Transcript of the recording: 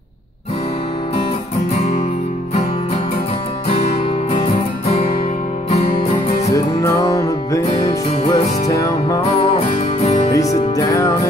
Sitting on the bench in West Town Mall, he sat down.